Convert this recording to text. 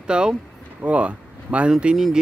Tal, ó, mas não tem ninguém.